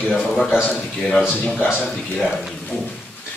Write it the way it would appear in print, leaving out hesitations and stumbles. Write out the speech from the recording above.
Que era Fabra Casas, ni que era el senyor Casas, ni que era ningú.